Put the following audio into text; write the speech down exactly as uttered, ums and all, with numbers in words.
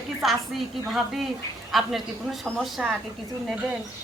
কি চাচি কি ভাবি, আপনার কি কোনো সমস্যা, কি কিছু নেবেন?